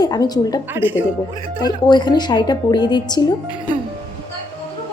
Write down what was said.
আমি চুলটা বেঁধে দেবো। তাই ও এখানে শাড়িটা পরিয়ে দিচ্ছিল।